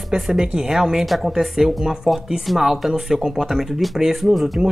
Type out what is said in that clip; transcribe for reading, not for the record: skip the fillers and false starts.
Perceber que realmente aconteceu uma fortíssima alta no seu comportamento de preço nos últimos